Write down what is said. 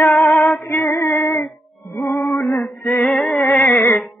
आंखें भूल से।